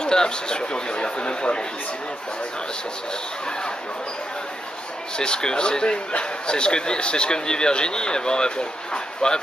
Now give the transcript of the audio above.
C'est sûr. On y rien fait même pour la bande dessinée, c'est pareil. C'est ce que me dit Virginie. Bon,